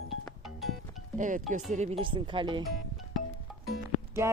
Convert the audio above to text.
Evet, gösterebilirsin kaleyi. Gel.